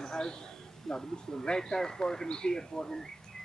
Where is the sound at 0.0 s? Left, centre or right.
Centre.